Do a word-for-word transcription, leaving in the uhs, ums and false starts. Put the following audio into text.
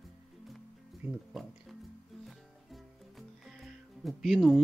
Pino quatro. O pino